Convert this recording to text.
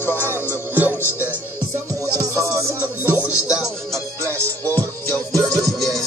Problem, never noticed that. Going too hard, I never noticed that. I glass of water, yo, thirsty, yeah.